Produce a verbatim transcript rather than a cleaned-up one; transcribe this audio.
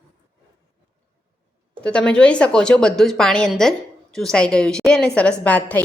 તો તમે જોઈ શકો છો, બધું જ પાણી અંદર ચૂસાઈ ગયું છે અને સરસ ભાત થઈ.